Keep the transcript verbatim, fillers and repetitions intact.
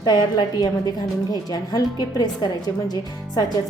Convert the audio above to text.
तयार लाटी यामध्ये घालून घ्यायचे आणि हलके प्रेस करायचे, म्हणजे साच्याचं.